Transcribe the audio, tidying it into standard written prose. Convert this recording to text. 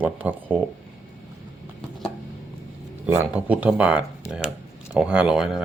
วัดพระโค หลังพระพุทธบาทนะครับ เอา500นะ